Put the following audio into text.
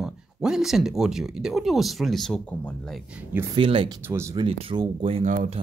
When I listened to the audio was really so common. Like, you feel like it was really true going out.